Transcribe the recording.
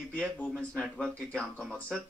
PPF women's network के क़याम का मकसद।